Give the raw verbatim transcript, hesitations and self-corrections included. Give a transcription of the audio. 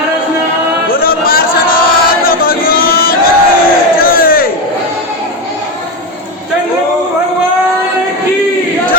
बोलो पार्श्वनाथ भगवान की जय. चंद्रप्रभु भगवान की.